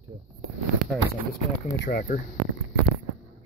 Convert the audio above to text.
Alright, so I'm disconnecting the tracker.